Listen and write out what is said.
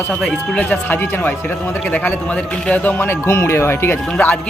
সাথে স্কুলটা যা সাজিয়েছেন ভাই, সেটা তোমাদেরকে দেখালে তোমাদের কিন্তু একদম মানে ঘুম উড়ে ভাই, ঠিক আছে? তোমরা আজকে।